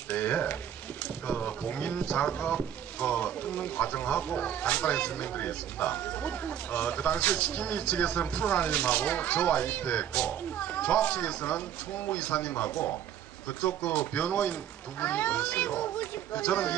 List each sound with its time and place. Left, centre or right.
0.1 s speech: left